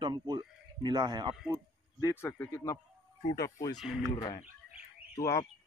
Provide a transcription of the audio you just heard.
हमको मिला है। आपको देख सकते हैं कितना फ्रूट आपको इसमें मिल रहा है। तो आप।